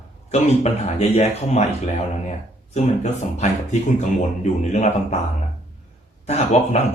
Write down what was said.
ก็มีปัญหาแย่ๆเข้ามาอีกแล้วนะเนี่ย ซึ่งมันก็สัมพันธ์กับที่คุณกังวลอยู่ในเรื่องราวต่างๆนะ ถ้าหากว่าความรักของ